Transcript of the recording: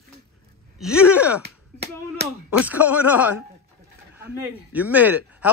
Yeah! What's going on? What's going on? I made it. You made it. How